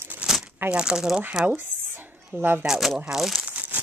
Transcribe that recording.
I got the little house. Love that little house.